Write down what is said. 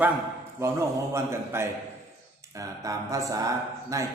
ฟังเว้าโน้หัววันกันไป ตามภาษาใน